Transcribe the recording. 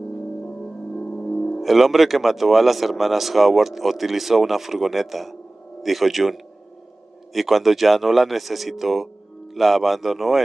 El hombre que mató a las hermanas Howard utilizó una furgoneta, dijo June, y cuando ya no la necesitó, la abandonó.